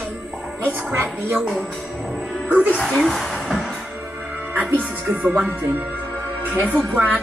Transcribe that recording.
Let's grab the orb. Will this do? At least it's good for one thing. Careful, Gran.